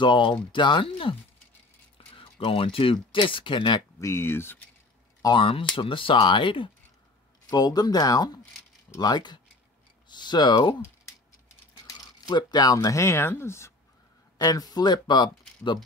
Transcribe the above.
All done. Going to disconnect these arms from the side, fold them down like so, flip down the hands, and flip up the